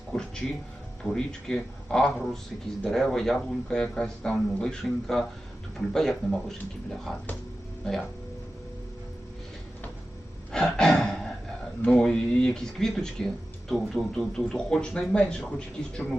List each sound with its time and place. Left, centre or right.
0.1 s a man's voice: centre
10.5 s a sound: centre
11.9 s speech: centre